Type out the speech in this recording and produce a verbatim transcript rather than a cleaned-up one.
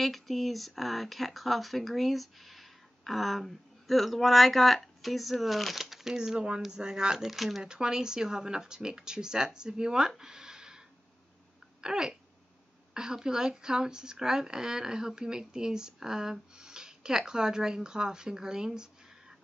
Make these uh, cat claw fingerlings. Um, the, the one I got, these are the these are the ones that I got. They came in twenty, so you'll have enough to make two sets if you want. Alright, I hope you like, comment, subscribe, and I hope you make these uh, cat claw, dragon claw fingerlings.